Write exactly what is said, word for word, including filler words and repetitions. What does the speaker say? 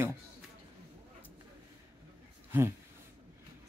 Hmm.